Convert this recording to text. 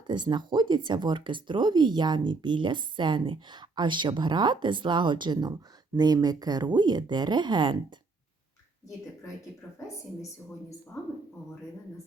Знаходяться в оркестровій ямі біля сцени, а щоб грати злагоджено, ними керує диригент. Діти, про які професії ми сьогодні з вами говорили на